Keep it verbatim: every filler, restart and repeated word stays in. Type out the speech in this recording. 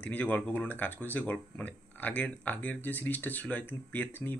তিনি যে গল্পগুলো নিয়ে কাজ করেছে, সে গল্প মানে আগের আগের যে সিরিজটা ছিল, I think পেতনি।